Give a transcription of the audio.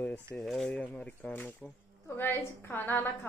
ऐसे है ये हमारे कानों को। तो गाइस खाना ना खा।